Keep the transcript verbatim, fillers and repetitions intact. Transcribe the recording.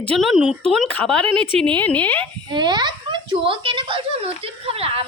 জন্য নতুন খাবার এনেছি, নে নে। হ্যাঁ, তুমি চোখ এনে বলছো নতুন খাবার।